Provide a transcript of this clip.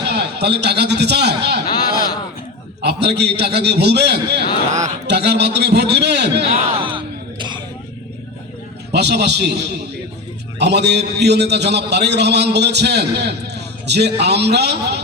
তাহলে টাকা দিতে চায়? আপনারা কি এই টাকা দিয়ে ভুলবেন? টাকার মাধ্যমে ভোট দিবেন? পাশাপাশি আমাদের প্রিয় নেতা জনাব তারেক রহমান বলেছেন যে আমরা